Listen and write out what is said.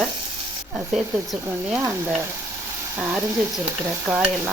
சேர்த்து வச்சுருக்கோம் இல்லையா, அந்த அரிஞ்சு வச்சுருக்கிற காயெல்லாம்.